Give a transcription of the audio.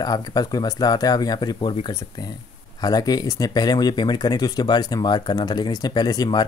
आपके पास कोई मसला आता है आप यहाँ पर रिपोर्ट भी कर सकते हैं। हालांकि इसने पहले मुझे पेमेंट करनी थी, उसके बाद इसने मार्क करना था, लेकिन इसने पहले से ही मार्क।